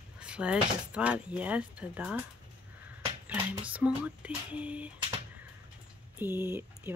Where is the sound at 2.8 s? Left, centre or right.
Centre.